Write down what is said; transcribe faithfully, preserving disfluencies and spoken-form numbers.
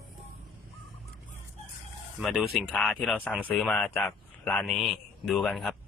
มาดูสินค้าที่เราสั่งซื้อมาจากร้านนี้ดูกันครับ